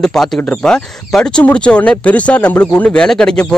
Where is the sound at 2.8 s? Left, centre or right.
Centre.